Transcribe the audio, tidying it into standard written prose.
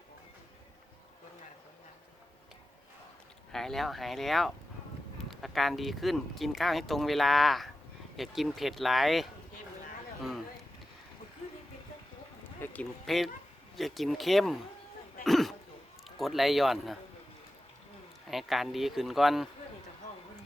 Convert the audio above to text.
หายแล้วหายแล้ว อาการดีขึ้นกินข้าวให้ตรงเวลา อย่ากินเผ็ดหลาย อย่ากินเผ็ดอย่ากินเค็ม กดไหลย้อนนะ ให้อาการดีขึ้นก่อน